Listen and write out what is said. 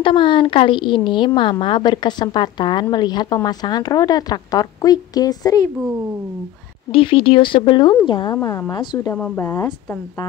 Teman, kali ini Mama berkesempatan melihat pemasangan roda traktor Quick G1000. Di video sebelumnya, Mama sudah membahas tentang